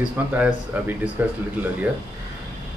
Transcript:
This month, as we discussed a little earlier,